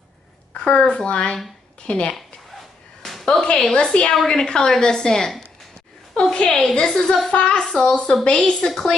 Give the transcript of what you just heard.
Curve line, connect. Okay, let's see how we're going to color this in. Okay, this is a fossil, so basically